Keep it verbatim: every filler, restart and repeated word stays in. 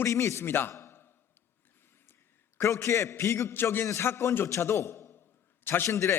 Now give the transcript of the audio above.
힘이 있습니다. 그렇기에 비극적인 사건조차도 자신들의